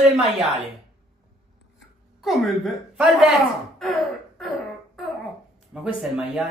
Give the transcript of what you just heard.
Del maiale. Come il Fa il verso. Ma questo è il maiale.